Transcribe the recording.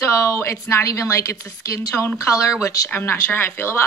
So it's not even like it's a skin tone color, which I'm not sure how I feel about.